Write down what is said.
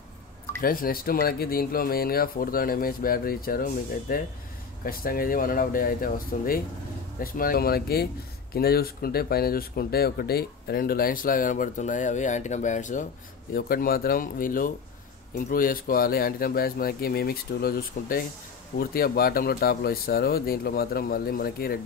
Friends, next మనకి దీంట్లో మెయిన్గా 4000 mAh battery ఇచ్చారు. మీకైతే ఖచ్చితంగా ఇది 1.5 డే అయితే వస్తుంది. నెక్స్ట్ మనకి కింద చూసుకుంటే పైన చూసుకుంటే ఒకటి రెండు లైన్స్ లాగా కనబడుతున్నాయి, అవి యాంటీనా బ్యాండ్స్. ఇది ఒకటి మాత్రం వీళ్ళు ఇంప్రూవ్ చేసుకోవాలి. యాంటీనా బ్యాండ్స్ మనకి మిమిక్స్ 2లో చూసుకుంటే పూర్తిగా బాటంలో టాప్లో ఇస్తారు. దీంట్లో మాత్రం మళ్ళీ మనకి రెడ్.